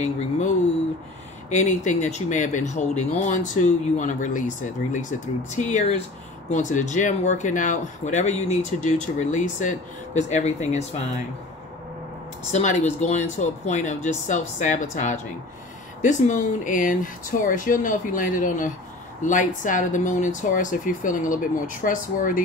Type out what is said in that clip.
Removed. Anything that you may have been holding on to, you want to release it. Release it through tears, going to the gym, working out, whatever you need to do to release it, because everything is fine. Somebody was going into a point of just self-sabotaging. This moon in Taurus, you'll know if you landed on the light side of the moon in Taurus, if you're feeling a little bit more trustworthy.